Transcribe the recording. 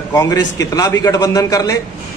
कांग्रेस कितना भी गठबंधन कर ले,